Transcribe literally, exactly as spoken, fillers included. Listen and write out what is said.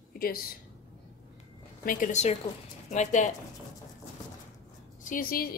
You just make it a circle like that. See, it's easy.